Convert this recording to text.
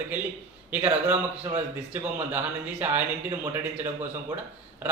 వెళ్ళి ఇక రఘురామకృష్ణరాజు దిష్టిబొమ్మ దహనం చేసి ఆయన ఇంటిని ముట్టడించడం కోసం కూడా.